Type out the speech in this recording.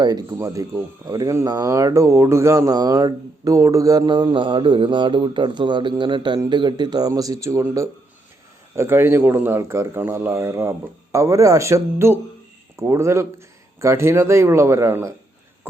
ആയിരിക്കും അധികവും. അവരിങ്ങനെ നാട് ഓടുക, നാട് ഓടുക പറഞ്ഞാൽ നാട്, ഒരു നാട് വിട്ട് അടുത്ത നാട് ഇങ്ങനെ ടെൻറ്റ് കെട്ടി താമസിച്ചുകൊണ്ട് കഴിഞ്ഞു കൂടുന്ന ആൾക്കാർക്കാണ് അൽ അറാബ്. അവർ അഷദ്ദു, കൂടുതൽ കഠിനതയുള്ളവരാണ്.